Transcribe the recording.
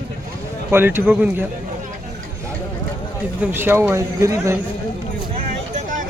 Quality बघून घ्या, एकदम शाहू आहेत, गरीब आहेत.